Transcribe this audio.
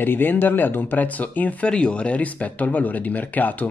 E rivenderle ad un prezzo inferiore rispetto al valore di mercato.